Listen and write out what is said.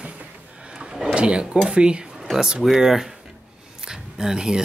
Tea and coffee, glassware, and here.